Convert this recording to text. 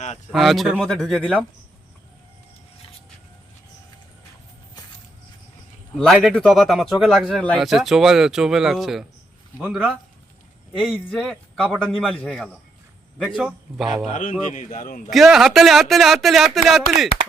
আমি মুঠোর মধ্যে ঢুকিয়ে দিলাম। লাইট একটু তফাৎ, আমার চোখে লাগছে লাইটটা। আচ্ছা, চোবে লাগছে। বন্ধুরা, এই যে কাপড়টা নিমালিশ হয়ে গেল, দেখছো? বাবা, দারুণ জিনিস, দারুণ। কে হাততালি, হাততালি, হাততালি, হাততালি, হাততালি।